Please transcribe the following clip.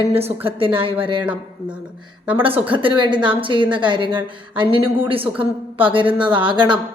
സുഖത്തിനായി വരേണം എന്നാണ്. നമ്മുടെ സുഖത്തിന് വേണ്ടി നാം ചെയ്യുന്ന കാര്യങ്ങൾ അന്യനും കൂടി സുഖം പകരുന്നതാകണം.